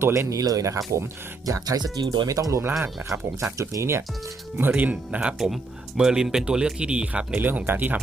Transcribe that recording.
ตัวเล่นนี้เลยนะครับผมอยากใช้ skill โดยไม่ต้องรวมร่างนะครับผมจากจุดนี้เนี่ย เมอรินนะครับผมเมอรินเป็นตัวเลือกที่ดีครับในเรื่องของการที่ทำ